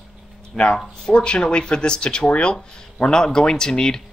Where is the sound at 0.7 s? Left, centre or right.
Centre.